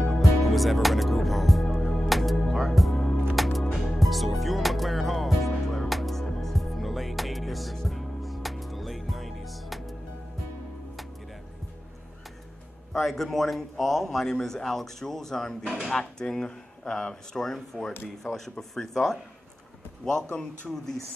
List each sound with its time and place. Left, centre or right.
0.0 s music: centre
2.9 s music: centre
3.3 s music: centre
12.9 s a man's voice: centre
20.2 s a man's voice: left
20.7 s speech: centre